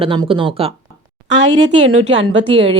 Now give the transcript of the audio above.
നമുക്ക് നോക്കാം. 1857.